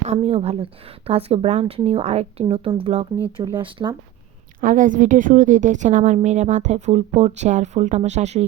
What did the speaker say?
আমিও ভালো। তো আজকে ব্র্যান্ড নিউ আরেকটি নতুন ব্লগ নিয়ে চলে আসলাম। আর গাইস, ভিডিও শুরুতেই দেখছেন আমার মেয়েরা মাথায় ফুল পড়ছে, আর ফুলটা আমার শাশুড়ি।